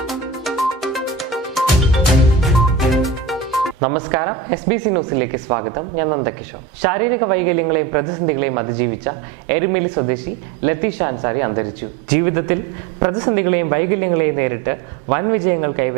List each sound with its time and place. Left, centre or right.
0.0 s music: centre
3.8 s speech: centre